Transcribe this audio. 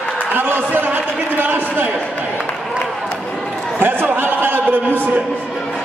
Aroosyada hadda kadib anaa shidaya. Heese waxaa la qaadaa bila muusiga.